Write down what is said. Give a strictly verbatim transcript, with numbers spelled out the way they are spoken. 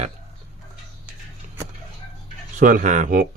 ด ส่วนห้าหก